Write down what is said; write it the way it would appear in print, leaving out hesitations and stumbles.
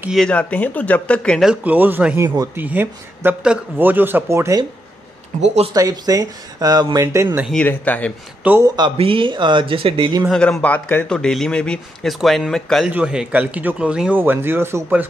किए जाते हैं, तो जब तक कैंडल क्लोज नहीं होती है तब तक वो जो सपोर्ट है वो उस टाइप से मेंटेन नहीं रहता है। तो अभी जैसे डेली में अगर हम बात करें तो डेली में भी इस कॉइन में कल जो है, कल की जो क्लोजिंग है वो 10 से ऊपर।